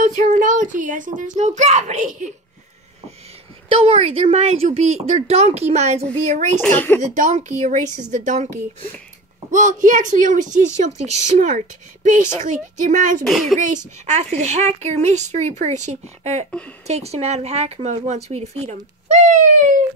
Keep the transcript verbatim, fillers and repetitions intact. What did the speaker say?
Terminology, as in there's no gravity. Don't worry, their minds will be, their donkey minds will be erased after the donkey erases the donkey. Well, he actually almost did something smart. Basically, their minds will be erased after the hacker mystery person uh, takes them out of hacker mode once we defeat him. Whee!